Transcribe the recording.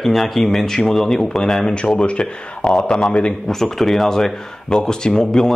Nejaký menší model, nie úplne najmenší, lebo ešte tam mám jeden kúsok, ktorý je naozaj veľkosti mobilného.